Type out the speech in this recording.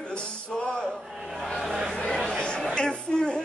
The soil. If you